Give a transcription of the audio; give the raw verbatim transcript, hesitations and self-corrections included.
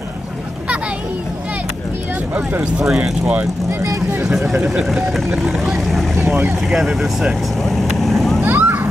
Smoke those three inch wide. Well, together they're six.